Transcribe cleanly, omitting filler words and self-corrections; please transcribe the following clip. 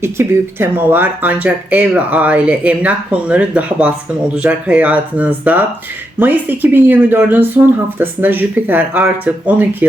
İki büyük tema var ancak ev ve aile, emlak konuları daha baskın olacak hayatınızda. Mayıs 2024'ün son haftasında Jüpiter artık 12